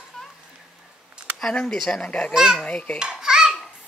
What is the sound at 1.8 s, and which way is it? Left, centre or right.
Speech, centre.